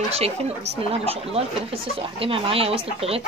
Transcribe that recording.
شايفين بسم الله ما شاء الله الفراخ السوسو احجامها معايا وصلت لغاية.